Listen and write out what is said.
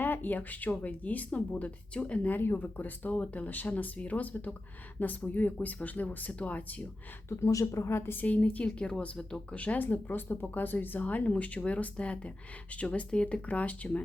Якщо ви дійсно будете цю енергію використовувати лише на свій розвиток, на свою якусь важливу ситуацію. Тут може програтися і не тільки розвиток. Жезли просто показують в загальному, що ви ростете, що ви стаєте кращими.